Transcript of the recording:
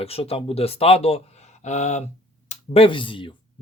Якщо там буде стадо бевзів.